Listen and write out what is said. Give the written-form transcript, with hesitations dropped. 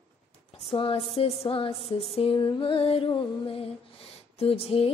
श्वास श्वास सिमरूं मैं तुझे।